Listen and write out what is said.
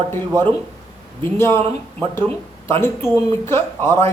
வரும் விஞ்ஞானம் மற்றும் தனித்துவமிக்க ஆராய்ச்சி.